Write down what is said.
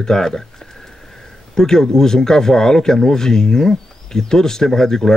Cortada. Porque eu uso um cavalo que é novinho, que todo o sistema radicular.